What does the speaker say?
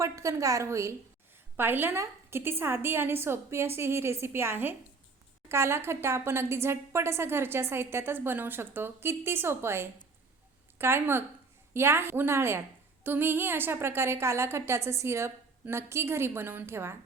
पटकन गार होईल. पाहिलं ना, किती साधी आणि सोपी अशी ही रेसिपी आहे. काला खट्टा आपण अगदी झटपट असा घरच्या साहित्यातच बनवू शकतो. किती सोपं आहे. काय मग या उन्हाळ्यात तुम्हीही अशा प्रकारे काला खट्ट्याचं सिरप नक्की घरी बनवून ठेवा.